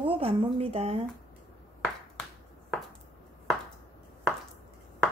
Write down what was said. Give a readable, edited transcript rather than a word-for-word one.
반모입니다.